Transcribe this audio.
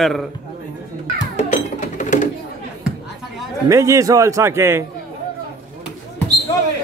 Mellizo al saque.